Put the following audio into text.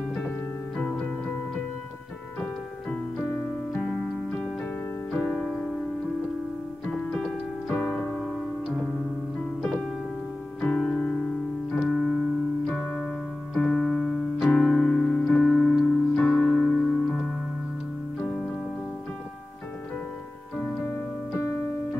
(no speech)